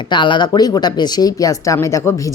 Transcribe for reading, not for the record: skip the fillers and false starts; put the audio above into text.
একটা আলাদা করেই গোটা পেঁয়াজ, সেই পেঁয়াজটা আমি দেখো ভেজে।